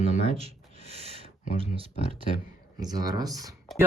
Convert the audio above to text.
На меч. Можна сперти зараз.